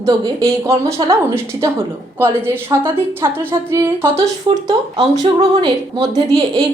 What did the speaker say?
উদ্যোগে এই কর্মশালা অনুষ্ঠিত হলো। কলেজের শতাধিক ছাত্রছাত্রীর স্বতঃস্ফূর্ত অংশগ্রহণের মধ্যে দিয়ে এই